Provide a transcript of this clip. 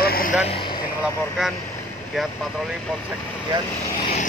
Dan ingin melaporkan giat patroli Polsek Kebumen.